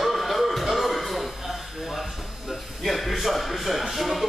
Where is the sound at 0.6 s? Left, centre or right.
Centre.